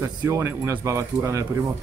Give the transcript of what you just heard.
Una sbavatura nel primo